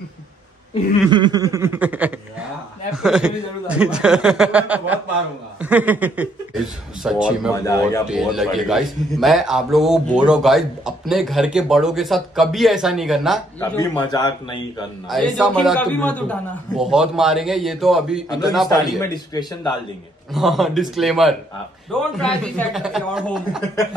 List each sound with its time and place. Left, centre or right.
1.1 s a sound: centre
3.0 s a man's voice: centre
7.5 s a man's voice: centre
8.1 s a man's voice: centre
13.6 s a man's voice: centre
15.0 s a man's voice: centre
18.7 s a man's voice: centre
20.3 s a man's voice: centre